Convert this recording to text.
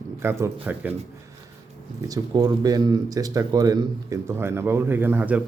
কাতর থাকেন, কিছু করবেন চেষ্টা করেন কিন্তু হয় না। বাবুল ভাই এখানে হাজার।